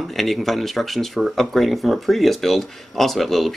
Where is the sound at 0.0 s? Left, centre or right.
Centre.